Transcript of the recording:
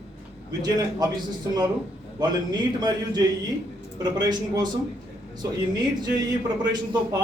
విద్యను అభ్యసిస్తున్నారు. వాళ్ళు నీట్ మరియు జేఈ ప్రిపరేషన్ కోసం. సో ఈ నీట్ జేఈ ప్రిపరేషన్తో పాటు.